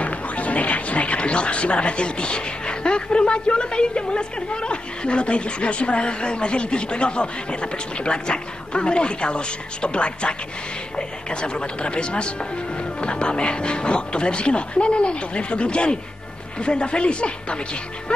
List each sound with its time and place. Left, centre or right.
0.0 s speech: left